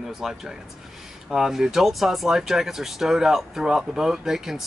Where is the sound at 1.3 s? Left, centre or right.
Centre.